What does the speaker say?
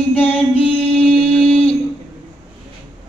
Daddy.